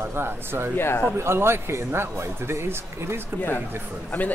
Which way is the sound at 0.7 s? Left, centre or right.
Left.